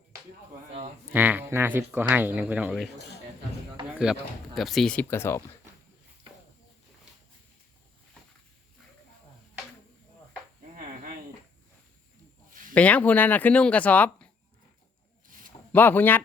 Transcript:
10 กว่าไฮ่ หน้า 10 กว่าไฮ่หนึ่งพี่น้องเอ้ย เกือบ 40 กระสอบ ยัง 5 ไฮ่ เป็นหยังผู้นั้นน่ะคือนุ่งกระสอบ บ่ผู้ยัด